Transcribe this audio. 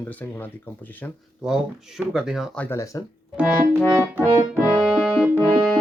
سنگھ ہوناں دی کمپوزیشن۔ تو آؤ شروع کردے ہاں اج دا لیسن۔